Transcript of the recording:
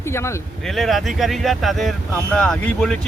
কি জানালেন? রেলের আধিকারিকরা তাদের আমরা আগেই বলেছি।